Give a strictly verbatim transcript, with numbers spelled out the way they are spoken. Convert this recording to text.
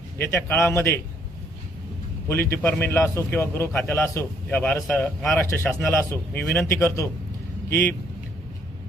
येत्या काळामध्ये पोलीस डिपार्टमेंटला असो किंवा गृह खात्याला असो या भारत महाराष्ट्र शासनाला असो, मी विनंती करतो की.